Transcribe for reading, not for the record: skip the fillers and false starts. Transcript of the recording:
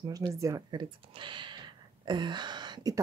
Можно сделать, как говорится. Итак.